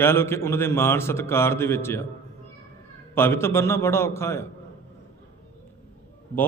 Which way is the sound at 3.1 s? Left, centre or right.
Centre.